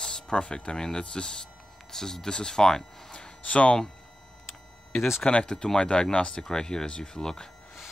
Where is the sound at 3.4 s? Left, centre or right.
Left.